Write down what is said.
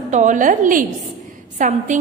Taller leaves. Something.